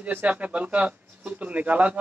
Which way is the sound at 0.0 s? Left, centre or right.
Right.